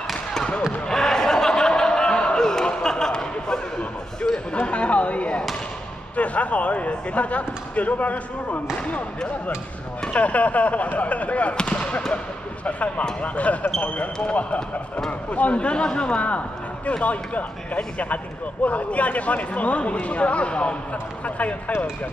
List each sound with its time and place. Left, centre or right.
0.1 s basketball bounce: centre
0.8 s a sound: centre
4.6 s chop: left
6.1 s speech: left
10.0 s speech: left
11.5 s speech: left